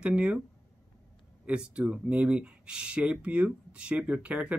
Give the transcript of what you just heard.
You, is to maybe shape you, shape your character.